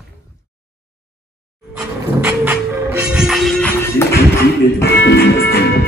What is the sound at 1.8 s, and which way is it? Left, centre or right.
Music, centre.